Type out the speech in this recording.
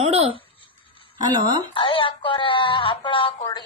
ನೋಡು. ಹಲೋ. ಅಯ್ಯ ಅಕ್ಕೋರ, ಹಪ್ಪಳ.